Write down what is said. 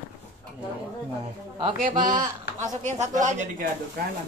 Nah. Oke, Pak, masukin satu lagi. Tiga adukan.